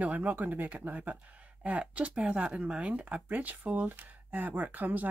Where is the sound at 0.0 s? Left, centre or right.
Right.